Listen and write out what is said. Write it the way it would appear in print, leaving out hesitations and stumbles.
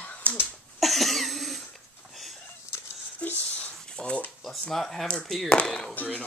Well, let's not have her period over it.